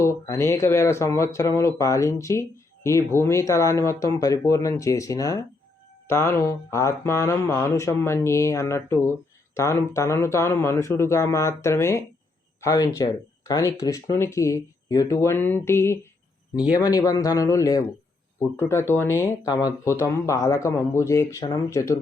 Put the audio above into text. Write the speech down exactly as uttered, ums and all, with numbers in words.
అనేక వేల సంవత్సరములు పాలించి ఈ భూమితలాన్ని మొత్తం పరిపూర్ణం చేసినా తాను ఆత్మానం మానుషం మన్యే అన్నట్టు తాను తనను తాను మనుషుడుగా మాత్రమే భావించాడు. కానీ కృష్ణునికి ఎటువంటి నియమ నిబంధనలు లేవు. పుట్టుటతోనే తమద్భుతం బాలకమంబుజేక్షణం చతుర్.